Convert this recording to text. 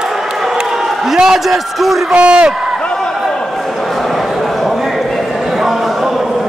Jedziesz, kurwa!